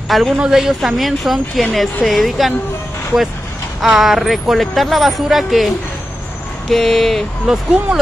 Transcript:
Algunos de ellos también son quienes se dedican pues a recolectar la basura que los cúmulos.